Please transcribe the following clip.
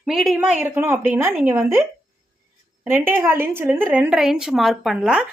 மீடியமாக இருக்கணும் அப்படின்னா நீங்கள் வந்து 2.25 இன்ச்லேருந்து 2.5 இன்ச் மார்க் பண்ணலாம்.